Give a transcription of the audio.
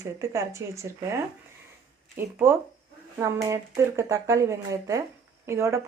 சேர்த்து கரைச்சி வச்சுருக்கேன். இப்போது நம்ம எடுத்துருக்க தக்காளி வெங்காயத்தை இதோட.